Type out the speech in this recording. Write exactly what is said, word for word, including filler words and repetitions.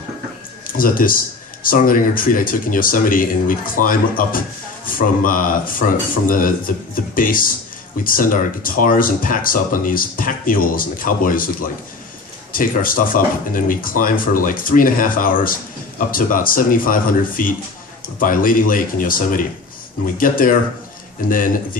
I was at this songwriting retreat I took in Yosemite, and we'd climb up from, uh, from, from the, the, the base. We'd send our guitars and packs up on these pack mules, and the cowboys would like take our stuff up, and then we'd climb for like three and a half hours up to about seventy-five hundred feet by Lady Lake in Yosemite. And we get there, and then the